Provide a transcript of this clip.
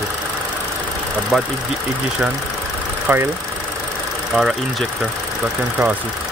A bad ignition coil or an injector that can cause it.